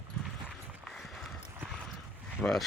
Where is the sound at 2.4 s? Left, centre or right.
Centre.